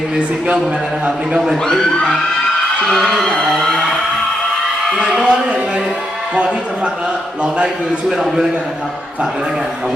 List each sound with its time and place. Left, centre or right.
1.6 s a man's voice: centre
5.2 s speech: right